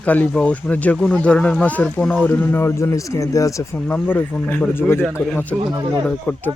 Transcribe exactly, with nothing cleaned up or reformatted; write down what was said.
কালীবাউস, মানে যে কোনো ধরনের মাছের পোনা ও রেণু নেওয়ার জন্য স্ক্রিনে দেওয়া আছে ফোন নাম্বার, ওই ফোন নাম্বারে যোগাযোগ করে মাছের পোনাগুলো অর্ডার করতে।